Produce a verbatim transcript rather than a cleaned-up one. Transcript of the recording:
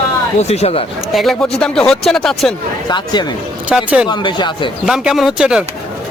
পঁচিশ হাজার। এক লাখ পঁচিশ। দাম কি হচ্ছে না চাচ্ছেন? চাচ্ছি আমি। চাচ্ছেন? কম বেশি আছে। দাম কেমন হচ্ছে এটার?